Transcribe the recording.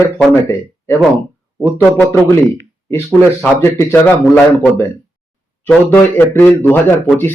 ফরম্যাটে এবং উত্তরপত্রগুলি স্কুলের সাবজেক্ট টিচাররা মূল্যায়ন করবেন। 14 এপ্রিল 2025।